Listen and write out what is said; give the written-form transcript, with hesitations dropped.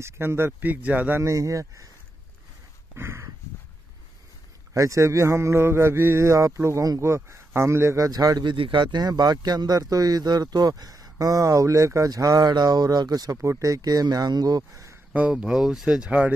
इसके अंदर पीक ज़्यादा नहीं है। ऐसे भी हम लोग अभी आप लोगों को आंवले का झाड़ भी दिखाते हैं। बाग के अंदर तो इधर तो आंवले का झाड़ और सपोटे के मैंगो बहुत से झाड़।